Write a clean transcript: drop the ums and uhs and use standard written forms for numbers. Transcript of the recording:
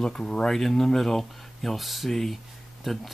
Look right in the middle, you'll see the